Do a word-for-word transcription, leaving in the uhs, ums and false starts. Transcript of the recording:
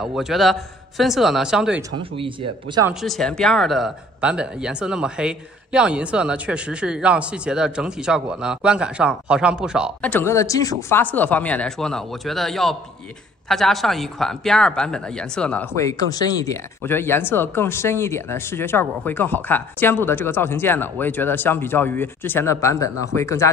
我觉得分色呢相对成熟一些，不像之前变二的版本颜色那么黑。亮银色呢，确实是让细节的整体效果呢观感上好上不少。那整个的金属发色方面来说呢，我觉得要比他家上一款变二版本的颜色呢会更深一点。我觉得颜色更深一点的视觉效果会更好看。肩部的这个造型件呢，我也觉得相比较于之前的版本呢会更加。